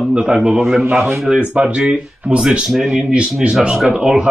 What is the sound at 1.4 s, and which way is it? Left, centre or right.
Speech, centre.